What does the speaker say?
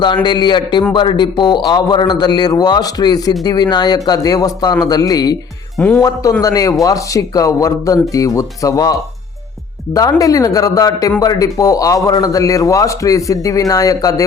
ದಾಂಡೇಲಿಯ timber depot ಆವರಣದಲ್ಲಿರುವ ಶ್ರೀ ಸಿದ್ಧಿವಿನಾಯಕ ದೇವಸ್ಥಾನದಲ್ಲಿ 31ನೇ ವಾರ್ಷಿಕ ವರ್ಧಂತಿ ಉತ್ಸವ. ದಾಂಡೇಲಿ ನಗರದ ಟಿಂಬರ್ ಡಿಪೋ ಆವರಣದಲ್ಲಿರುವ ಶ್ರೀ ಸಿದ್ಧಿವಿನಾಯಕ.